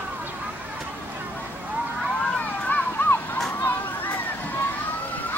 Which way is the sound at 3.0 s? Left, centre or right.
Left.